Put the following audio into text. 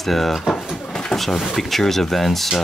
The sort of pictures of Vance.